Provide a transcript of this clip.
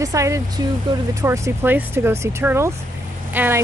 Decided to go to the touristy place to go see turtles, and I